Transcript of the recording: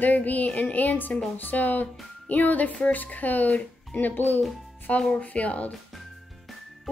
There'd be an and symbol. So, you know the first code in the blue flower field.